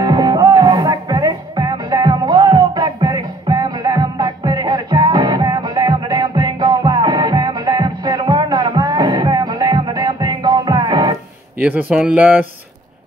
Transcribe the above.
Y esas son las